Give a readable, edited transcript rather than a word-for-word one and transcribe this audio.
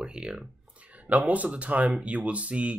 Here. Now, most of the time you will see